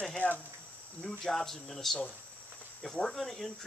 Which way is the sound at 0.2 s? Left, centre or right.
Left.